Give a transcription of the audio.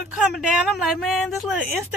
Coming down. I'm like, man, this little instant.